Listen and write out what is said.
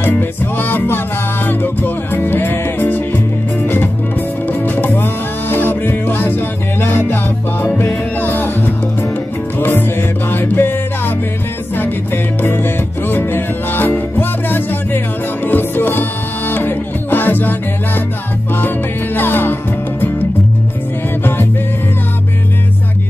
Pessoa falando com a gente. Abriu a janela da favela, você vai ver a beleza que tem por dentro dela. Abre a janela, moço, abre a janela da favela. Você vai ver a beleza que